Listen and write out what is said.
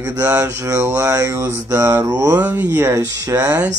Всегда желаю здоровья, счастья.